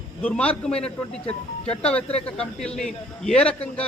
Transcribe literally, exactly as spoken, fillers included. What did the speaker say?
దుర్మార్గమైనటువంటి చ- చట్ట వ్యతిరేక కమిటీల్ని ఏ రకంగా.